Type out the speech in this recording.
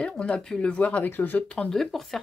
On a pu le voir avec le jeu de 32 pour certains.